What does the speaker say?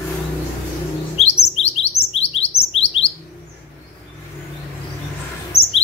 (no speech)